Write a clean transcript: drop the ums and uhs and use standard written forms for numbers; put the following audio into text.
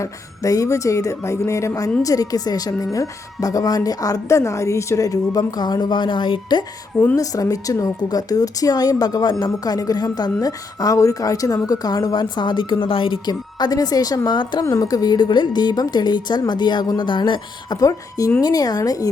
ദയവ് ചെയ്ത് വൈകുന്നേരം 5:30-ക്ക് ശേഷം നിങ്ങൾ ഭഗവാന്റെ അർദ്ധനാരീശ്വര രൂപം കാണുവാനായിട്ട് ഒന്ന് ശ്രമിച്ചു നോക്കുക. തീർച്ചയായും ഭഗവാൻ നമുക്ക് അനുഗ്രഹം തന്ന് ആ ഒരു കാഴ്ച നമുക്ക് കാണുവാൻ സാധിക്കുന്നതായിരിക്കും. അതിനുശേഷം മാത്രം നമുക്ക് വീടുകളിൽ ദീപം തെളിയിച്ചാൽ മതിയാകുന്നതാണ്. അപ്പോൾ ഇങ്ങനെയാണ്.